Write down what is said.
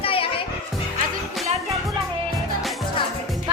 काय आहे? अजून गुलाबजामुन आहे.